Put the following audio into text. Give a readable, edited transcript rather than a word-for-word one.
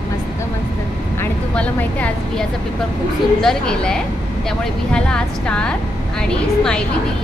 मस्त मस्त. आणि तुम्हाला माहिती आहे, आज विहाचा पेपर खूप सुंदर गेला आहे, त्यामुळे विहाला आज स्टार आणि स्माइली दिली.